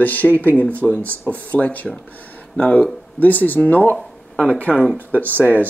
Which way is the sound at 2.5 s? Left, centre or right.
Left.